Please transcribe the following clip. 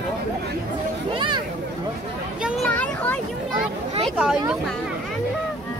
Dừng lại thôi, dừng lại. Biết rồi nhưng mà.